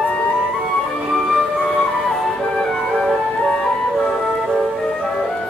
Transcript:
(no speech)